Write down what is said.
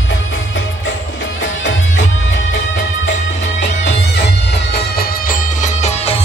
(no speech)